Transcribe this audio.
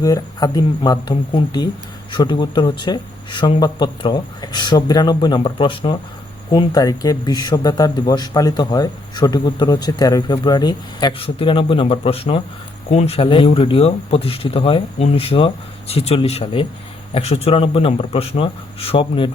আদিম মাধ্যম কোনটি? সঠিক উত্তর হচ্ছে সংবাদপত্র। 192 নম্বর প্রশ্ন, কোন তারিখে বিশ্ব বেতার দিবস পালিত হয়? সঠিক উত্তর হচ্ছে 13ই ফেব্রুয়ারি। 193 নম্বর প্রশ্ন, কোন সালে নিউ রেডিও প্রতিষ্ঠিত হয়? 1946 সালে। 194 নম্বর প্রশ্ন, সব নেট।